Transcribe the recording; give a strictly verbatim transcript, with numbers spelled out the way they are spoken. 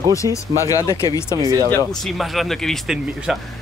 Jacuzzis más grandes que he visto en mi vida, bro. El jacuzzi más grande que he visto en mi... O sea,